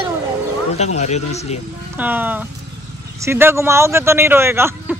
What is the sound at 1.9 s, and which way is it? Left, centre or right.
A man's voice, centre.